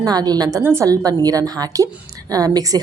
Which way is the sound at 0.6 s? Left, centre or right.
Right.